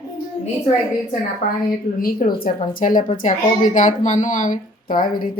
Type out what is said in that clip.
નીચવાઈ ગયું છે ને આ પાણી એટલું નીકળ્યું છે, પણ છેલ્લે પછી આ કોબી તો હાથમાં ન આવે, તો આવી રીતે.